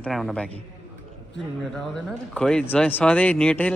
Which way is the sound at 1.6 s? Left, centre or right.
Centre.